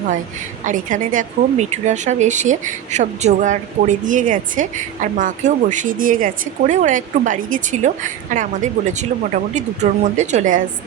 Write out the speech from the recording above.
হয়। আর এখানে দেখো মিঠুরা সব এসে সব জোগাড় করে দিয়ে গেছে, আর মাকেও বসিয়ে দিয়ে গেছে। করে ওরা একটু বাড়ি গেছিলো, আর আমাদের বলেছিল মোটামুটি 2টোর মধ্যে চলে আসতে।